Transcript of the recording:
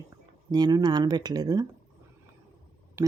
నేను నానబెట్టలేదు.